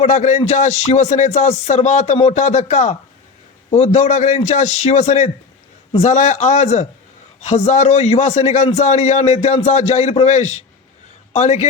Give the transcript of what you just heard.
ठाकरेंच्या शिवसेनेचा सर्वात मोठा धक्का. उद्धव ठाकरेंच्या शिवसेनेत झालाय आज हजारो युवा सैनिकांचा आणि या नेत्यांचा जाहीर प्रवेश. अनेक.